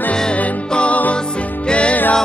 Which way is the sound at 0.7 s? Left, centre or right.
Left.